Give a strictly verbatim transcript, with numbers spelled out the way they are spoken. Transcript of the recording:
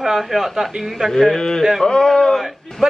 Hør her, der er ingen, der kan. Øh, Um, åh. Nej.